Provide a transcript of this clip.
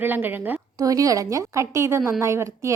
ഉരുളൻകിഴങ്ങ് തൊലി കളഞ്ഞ് കട്ട് ചെയ്ത് നന്നായി വൃത്തിയായി.